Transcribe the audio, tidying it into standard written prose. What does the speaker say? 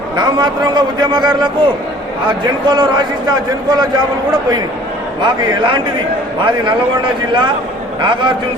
నా మాత్రంగా ఉద్యమకారులకు ఆ జెన్కోలో రాసిస్తే ఆ జెన్కోలో జాబులు కూడా పోయినాయి. మాకు ఎలాంటిది, మాది నల్లగొండ జిల్లా నాగార్జున.